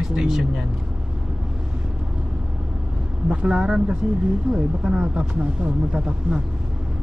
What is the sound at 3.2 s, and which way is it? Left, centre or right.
Speech, centre.